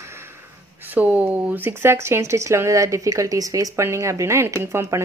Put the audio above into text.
So zigzag chain ஸ்டிச்சில் வந்து ஏதாவது difficulties face பண்ணிங்க அப்படின்னா எனக்கு இன்ஃபார்ம் பண்ணுங்கள்.